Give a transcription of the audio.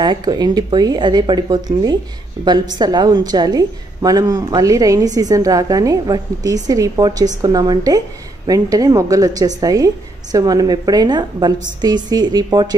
Back ఎండిపోయి అదే పడిపోతుంది. బల్బ్స్ అలా ఉంచాలి. మనం మళ్ళీ రైనీ సీజన్ రాగానే వాటిని తీసి రీపాట్ చేసుకున్నామంటే వెంటనే మొగ్గలు వచ్చేస్తాయి. సో మనం ఎప్పుడైనా బల్బ్స్ తీసి రీపాట్.